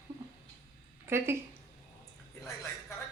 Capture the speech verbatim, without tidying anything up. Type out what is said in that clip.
ಕೈತಿ. ಇಲ್ಲ ಇಲ್ಲ, ಇದು ಕರೆಕ್ಟ್.